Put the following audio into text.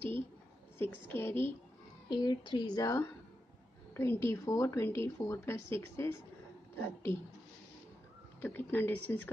6 carry, 8 3 ज़ा 24, 24 plus 6 is 30। तो कितना डिस्टेंस?